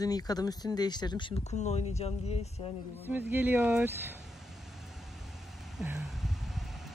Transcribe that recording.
Yıkadım, üstünü değiştirdim. Şimdi kumla oynayacağım diye isyan ediyorum. Polisimiz geliyor.